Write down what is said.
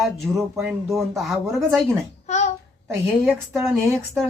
0.2, तर हा वर्गच आहे की नाही? हो. तर हे एक स्थळ आणि हे एक स्थळ.